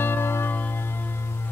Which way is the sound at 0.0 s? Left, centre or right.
Left.